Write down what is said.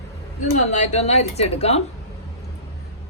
ഇത് നന്നായിട്ടൊന്ന് അരിച്ചെടുക്കാം.